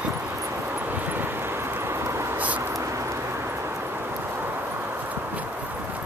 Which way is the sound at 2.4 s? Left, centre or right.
Right.